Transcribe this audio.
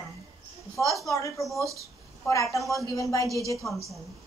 The first model proposed for atom was given by J.J. Thomson.